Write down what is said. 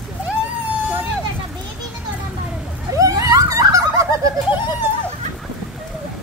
തൊടരുത് കേട്ടോ, ബേബീനെ തൊടാൻ പാടുള്ളൂ.